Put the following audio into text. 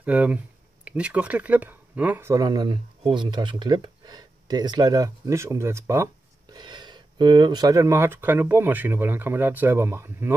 Nicht Gürtelclip, ne, sondern ein Hosentaschenclip. Der ist leider nicht umsetzbar. Es sei denn, man hat keine Bohrmaschine, weil dann kann man das selber machen. Ne?